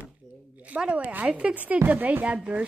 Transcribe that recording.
By the way, I fixed it the base that burst.